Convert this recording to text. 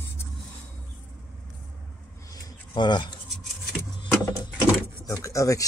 Voilà. Donc avec